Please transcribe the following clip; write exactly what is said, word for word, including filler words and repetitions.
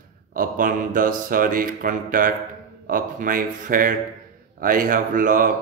Upon the sorry contact of my fate, I have loved.